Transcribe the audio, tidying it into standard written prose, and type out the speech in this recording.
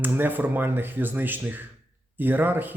Неформальних в'язничних ієрархій.